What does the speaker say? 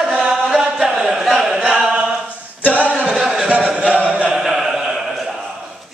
Da da da da da da da da.